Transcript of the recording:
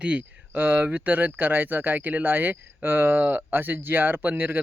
वितरित करायचा काय केलेलं आहे, असे GR पण निर्गमित.